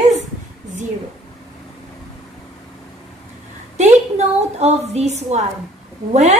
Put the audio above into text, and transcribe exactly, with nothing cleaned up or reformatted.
Zero. Take note of this one. When